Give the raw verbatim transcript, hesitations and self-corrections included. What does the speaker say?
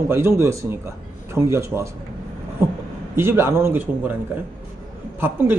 거야. 이 정도였으니까. 경기가 좋아서. 이 집을 안 오는 게 좋은 거라니까요. 바쁜 게.